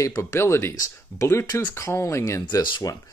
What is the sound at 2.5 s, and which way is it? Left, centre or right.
Speech, left.